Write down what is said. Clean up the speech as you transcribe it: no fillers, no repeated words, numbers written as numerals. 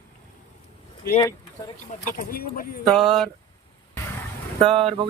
तर बघू.